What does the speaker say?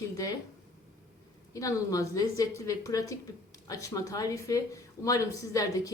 Şekilde inanılmaz lezzetli ve pratik bir açma tarifi. Umarım sizler de